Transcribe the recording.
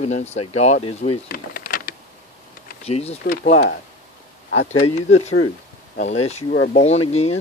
Evidence that God is with you. Jesus replied, I tell you the truth, unless you are born again,